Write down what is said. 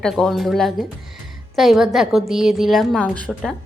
একটা গন্ধ লাগে। তাই এবার দেখো দিয়ে দিলাম মাংসটা।